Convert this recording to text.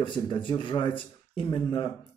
Всегда держать именно.